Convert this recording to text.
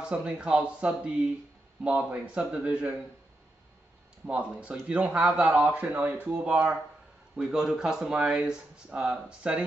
Something called SubD modeling, subdivision modeling. So if you don't have that option on your toolbar, we go to customize